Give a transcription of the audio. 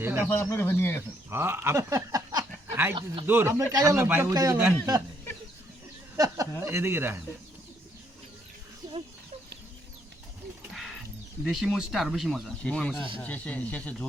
তারপর আপনার কাছে নিয়ে গেছে। হ্যাঁ, খাইতেছে দূর। আপনি খাইয়ালাম, সব ভাই ওইদিকে খাইয়ালাম। দেন কেন? এদিকে রাখেন। দেশি মরিচটা আরো বেশি মজা, বোম্বাই মরিচ। শেষে শেষে।